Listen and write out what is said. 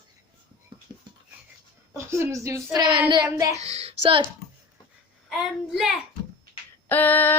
Olsunuz diyor. Sıra bende. Bende. Sor. L.